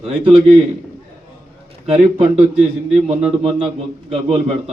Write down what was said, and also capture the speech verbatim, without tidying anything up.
రైతులకి ఖరీఫ్ పంట వచ్చేసింది, మొన్నటి మొన్న గగ్గోలు పెడతా.